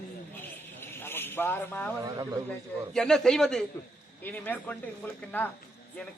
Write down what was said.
நமக்கு பாரமாக என்ன செய்வது? இனி மேற்கொண்டு உங்களுக்கு நான் எனக்கு.